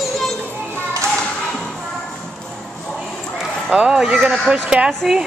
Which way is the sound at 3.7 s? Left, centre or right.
Centre.